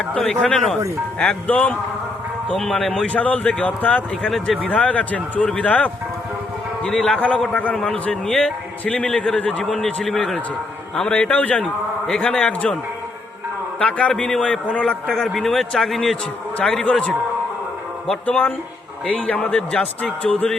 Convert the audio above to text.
একদম এখানে নয়, একদম তো মানে মহিষাদল থেকে, অর্থাৎ এখানে যে বিধায়ক আছেন, চোর বিধায়ক, যিনি লাখ লাখ টাকার মানুষের নিয়ে ছিলিমিলি করেছে, জীবন নিয়ে ছিলিমিলি করেছে। আমরা এটাও জানি এখানে একজন টাকার বিনিময়ে 15 লাখ টাকার বিনিময়ে চাকরি নিয়েছে, চাকরি করেছিল। বর্তমান এই আমাদের জাস্টিস চৌধুরী।